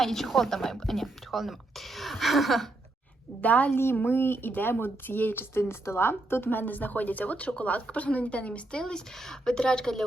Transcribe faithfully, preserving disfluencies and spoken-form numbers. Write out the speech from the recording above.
І чехол там має бути. А, ні, чехол нема. Далі ми йдемо до цієї частини стола. Тут в мене знаходяться от шоколадка, просто вони ніде не містились, витирачка для.